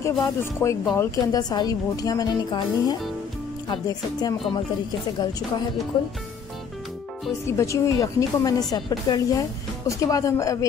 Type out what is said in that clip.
के बाद उसको एक बाउल के अंदर सारी बोटियां मैंने निकालनी है। आप देख सकते हैं मुकम्मल तरीके से गल चुका है बिल्कुल। तो इसकी बची हुई यखनी को मैंने सेपरेट कर लिया है। उसके बाद हम अब